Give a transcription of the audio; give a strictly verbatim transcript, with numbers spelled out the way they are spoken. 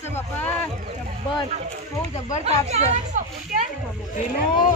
બાપા, જબ્બર, બહુ જબ્બર તાપ છે.